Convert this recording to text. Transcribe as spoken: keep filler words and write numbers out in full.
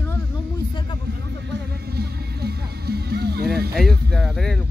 No, no muy cerca porque no se puede ver, no está muy cerca. Miren, ellos de adrede.